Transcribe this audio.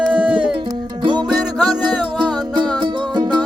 ঘুমের ঘরে আনা গোনা।